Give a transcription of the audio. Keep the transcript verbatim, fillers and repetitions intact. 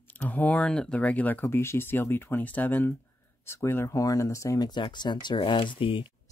A horn, the regular Kobishi C L B twenty-seven squealer horn, and the same exact sensor as the